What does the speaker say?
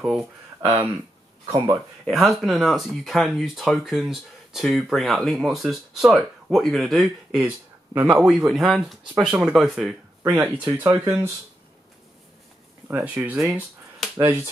Combo. It has been announced that you can use tokens to bring out link monsters. So what you're going to do is, no matter what you've got in your hand, especially I'm going to go through, bring out your two tokens. Let's use these. There's your